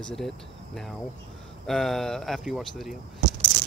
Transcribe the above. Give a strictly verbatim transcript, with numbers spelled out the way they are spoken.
Visit it now uh, after you watch the video.